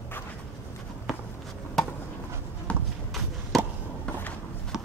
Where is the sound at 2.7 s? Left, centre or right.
Centre.